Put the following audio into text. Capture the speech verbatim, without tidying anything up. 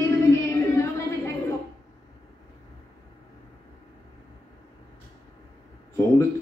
Name of the game is No Limit Texas. Fold it.